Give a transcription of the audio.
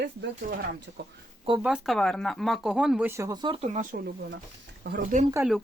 Десь до кілограмчику. Ковбаска варена, макогон вищого сорту, наша улюблена. Грудинка люкс.